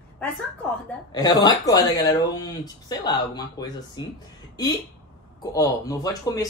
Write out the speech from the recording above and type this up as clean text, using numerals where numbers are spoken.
Parece uma corda. É uma corda, galera, ou um, tipo, sei lá, alguma coisa assim. E, ó, não vou de comer.